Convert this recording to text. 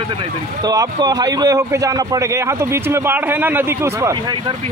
तो आपको हाईवे होके जाना पड़ेगा। यहाँ तो बीच में बाढ़ है ना नदी के उस पर। इधर भी।